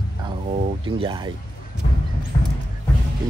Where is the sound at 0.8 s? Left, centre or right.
Centre.